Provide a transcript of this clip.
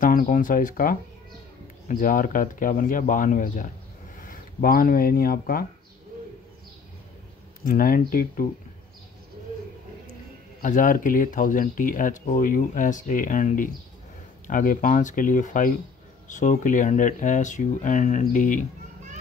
स्थान कौन सा इसका? हजार का, तो क्या बन गया? 92,000। 92 यानी आपका 92। हज़ार के लिए thousand, THOUSAND। आगे 5 के लिए 5, 100 के लिए 100, SUND।